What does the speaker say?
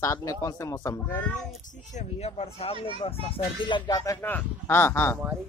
बरसात में कौन से मौसम में? गर्मी में ठीक है भैया, बरसात में बस सर्दी लग जाता है ना। हाँ हाँ। बीमारी।